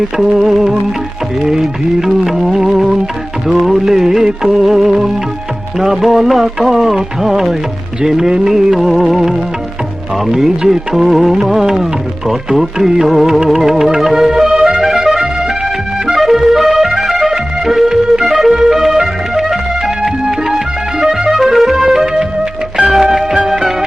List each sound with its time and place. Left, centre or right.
0.3 s music: centre